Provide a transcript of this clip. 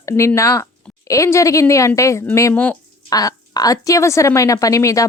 నిన్న ఏం జరిగింది అంటే మేము అత్యవసరమైన పని మీద.